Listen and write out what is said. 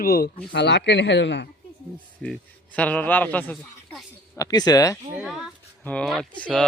হালা আটকে নিয়ে না। স্যার, আর একটা আছে, আটকেছে। ও আচ্ছা।